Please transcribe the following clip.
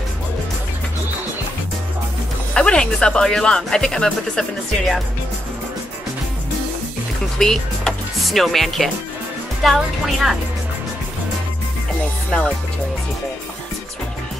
I would hang this up all year long. I think I'm gonna put this up in the studio. The complete snowman kit. $1.29. And they smell like Victoria's Secret. Oh, that smells really good.